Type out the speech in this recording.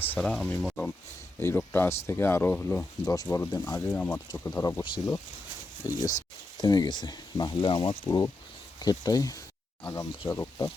ছাড়া আমি মরণ এই রোগটা আজ থেকে আরও হলো 10-12 দিন আগে আমার চোখে ধরা পড়ছিল, এই থেমে গেছে, না হলে আমার পুরো ক্ষেতটাই আগাম ধসা রোগটা।